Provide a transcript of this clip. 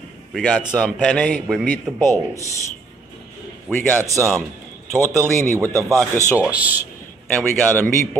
We got some penne with meatballs. We got some tortellini with the vodka sauce. And we got a meatball.